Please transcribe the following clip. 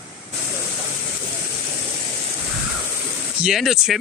沿着全。